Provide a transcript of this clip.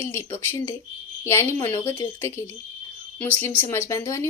दीपक शिंदे यांनी मनोगत व्यक्त केले. मुस्लिम समाज बांधवांनी.